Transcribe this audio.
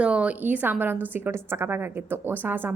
So ಈ ಸಾಂಬಾರಂತೂ ಸಿಕ್ಕಾಪಟ್ಟೆ ಸಖತ್ತಾಗಿತ್ತು, ಹೊಸ ಸಾಂಬಾರು.